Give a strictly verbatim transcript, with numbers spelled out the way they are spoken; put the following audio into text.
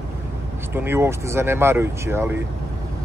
Što nije uopšte zanemarujuće, ali.